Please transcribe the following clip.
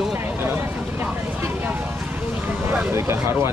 Ada ikan haruan.